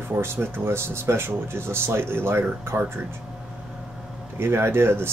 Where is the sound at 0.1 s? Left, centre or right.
Right.